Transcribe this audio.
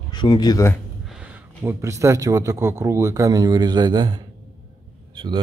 Шунгита. Вот представьте, вот такой круглый камень вырезать, да? Сюда.